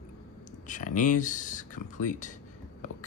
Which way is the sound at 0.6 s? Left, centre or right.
Centre.